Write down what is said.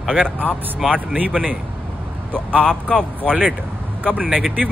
अगर आप स्मार्ट नहीं बने तो आपका वॉलेट कब नेगेटिव।